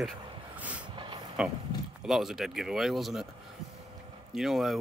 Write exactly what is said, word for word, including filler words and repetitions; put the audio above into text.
Oh, well, that was a dead giveaway, wasn't it? You know how